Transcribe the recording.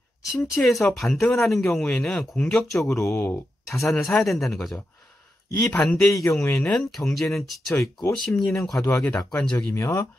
침체에서 반등을 하는 경우에는 공격적으로 자산을 사야 된다는 거죠. 이 반대의 경우에는 경제는 지쳐있고 심리는 과도하게 낙관적이며